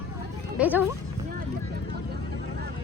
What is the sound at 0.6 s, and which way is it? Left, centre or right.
Speech, centre.